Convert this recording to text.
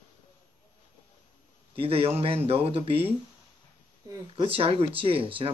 Did the young man know the bee? 응. 그렇지, 알고 있지. 지난.